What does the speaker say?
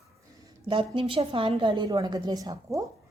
ಒಂದು 10 ನಿಮಿಷ ಫ್ಯಾನ್ ಗಾಳೀಲಿ ಒಣಗಿದ್ರೆ ಸಾಕು.